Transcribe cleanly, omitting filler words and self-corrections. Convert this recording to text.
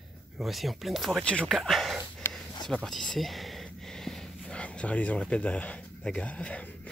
Voici en pleine forêt de Shizuoka, sur la partie C. Nous réalisons la pêche d'agave.